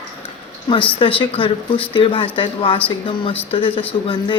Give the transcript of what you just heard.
मस्त असे खरपूस तीळ भाजतायत, वास एकदम मस्त त्याचा सुगंध.